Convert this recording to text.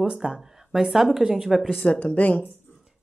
Gostar. Mas sabe o que a gente vai precisar também?